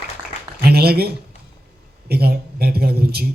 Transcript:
And అలాగే ఇక director గారి గురించి.